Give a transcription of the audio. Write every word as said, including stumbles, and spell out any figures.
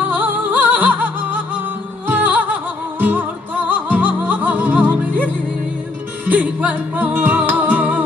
Todo mi cuerpo.